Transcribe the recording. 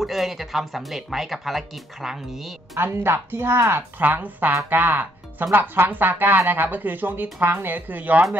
เอยเนี่ยจะทำสำเร็จไหมกับภารกิจครั้งนี้ อันดับที่ 5 ทรังซาก้าสำหรับทรังซาก้านะครับก็คือช่วงที่ทรังเนี่ยก็คือย้อนเว